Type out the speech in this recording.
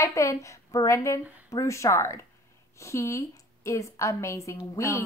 Type in Brendon Bruchard. He is amazing. We